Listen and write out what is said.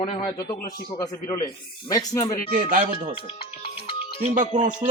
মনে হয় যতগুলো শিক্ষক আছে বিরলে ম্যাক্সিমাম এর দায়বদ্ধ আছে, কিংবা কোনো।